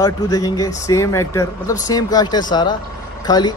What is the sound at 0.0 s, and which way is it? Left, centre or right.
Speech, centre.